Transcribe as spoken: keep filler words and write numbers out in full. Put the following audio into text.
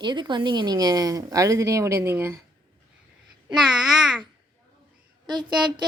எதுக்கு வந்தீங்க நீங்கள்? அழுதுனே ஓடியிருந்தீங்க. நான் நீ.